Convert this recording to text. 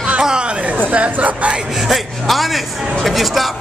Honest, that's right. Hey, honest, if you stop.